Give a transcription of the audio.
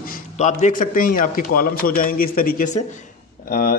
तो आप देख सकते हैं ये आपके कॉलम्स हो जाएंगे इस तरीके से।